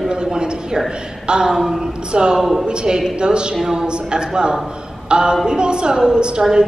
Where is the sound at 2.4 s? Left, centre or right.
Centre.